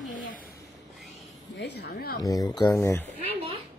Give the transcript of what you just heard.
Dễ sợ đúng không? Nè của con nè.